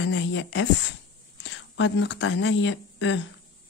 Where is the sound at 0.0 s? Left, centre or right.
Left.